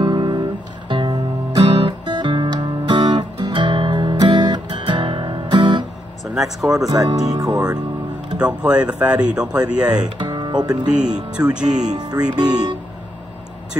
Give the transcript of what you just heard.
So next chord was that D chord. Don't play the fat E, don't play the A. Open D, 2G, 3B,